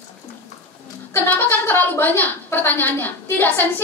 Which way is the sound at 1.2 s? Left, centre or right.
Left.